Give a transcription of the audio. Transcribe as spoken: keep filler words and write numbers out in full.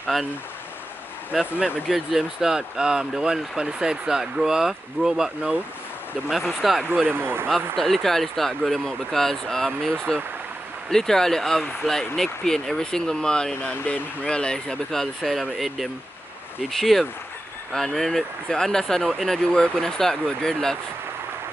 And I have to make my dreads them start, um, the ones on the side start grow off, grow back now. The, I have to start grow them out. I have to start, literally start grow them out because um, I used to literally have like neck pain every single morning, and then realize that because the side of my head them did shave. And when, if you understand how energy work, when I start grow dreadlocks,